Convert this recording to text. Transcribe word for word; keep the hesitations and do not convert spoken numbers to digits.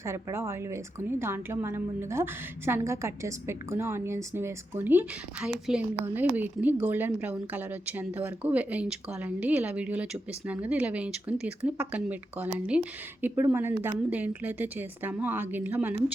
సరిపడా ఆయిల్ వేసుకుని దాంట్లో మనం ముందుగా సన్నగా కట్ చేసి పెట్టుకున్న ఆనియన్స్ని వేసుకొని హై ఫ్లేమ్లోనే వీటిని golden brown colour వచ్చేంత వరకు వేయించుకోవాలండి. ఇలా వీడియోలో చూపిస్తున్నాను కదా, ఇలా వేయించుకుని తీసుకుని పక్కన పెట్టుకోవాలండి. ఇప్పుడు మనం దమ్ దేంట్లో అయితే చేస్తామో ఆ గిన్నెలో మనం.